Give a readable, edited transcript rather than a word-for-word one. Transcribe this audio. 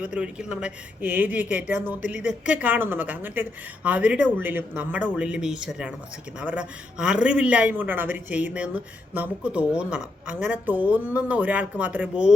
ജീവിതത്തിൽ ഒരിക്കലും നമ്മുടെ ഏരിയ കയറ്റാൻ തോന്നത്തില്ല. ഇതൊക്കെ കാണും നമുക്ക്. അങ്ങനത്തെ അവരുടെ ഉള്ളിലും നമ്മുടെ ഉള്ളിലും ഈശ്വരനാണ് വസിക്കുന്നത്. അവരുടെ അറിവില്ലായ്മ കൊണ്ടാണ് അവർ ചെയ്യുന്നതെന്ന് നമുക്ക് തോന്നണം. അങ്ങനെ തോന്നുന്ന ഒരാൾക്ക് മാത്രമേ